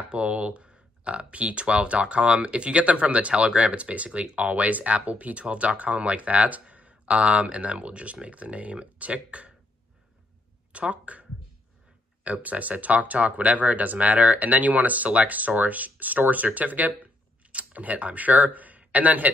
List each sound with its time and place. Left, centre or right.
0.1 s speech: right
10.7 s speech: right